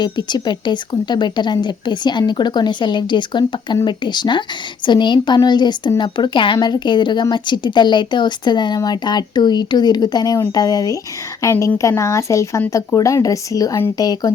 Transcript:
చేపించి పెట్టేసుకుంటే బెటర్ అని చెప్పేసి అన్నీ కూడా కొన్ని సెలెక్ట్ చేసుకొని పక్కన పెట్టేసిన. సో నేను పనులు చేస్తున్నప్పుడు కెమెరాకి ఎదురుగా మా చిట్టి తల్లి అయితే వస్తుంది అనమాట. అటు ఇటు తిరుగుతూనే ఉంటుంది అది. అండ్ ఇంకా నా సెల్ఫ్ అంతా కూడా డ్రెస్సులు అంటే కొంచెం.